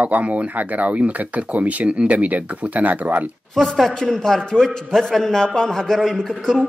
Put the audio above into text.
የተቋቋመውን ሀገራዊ ምክክር ኮሚሽን እንደሚደግፉ ተናግረዋል። ሶስታችንም ፓርቲዎች በጸና አቋም ሀገራዊ ምክክሩ